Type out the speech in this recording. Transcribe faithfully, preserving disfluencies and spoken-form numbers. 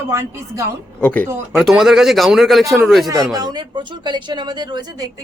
One piece gown. ওকে, মানে তোমাদের কাছে গাউনের কালেকশনও রয়েছে তার মানে? গাউনের প্রচুর কালেকশন আমাদের রয়েছে, দেখতে।